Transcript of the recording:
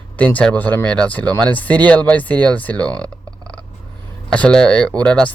3-4 বছরের মেয়েরা ছিল, মানে serial by serial ছিল। আসলে ওরা।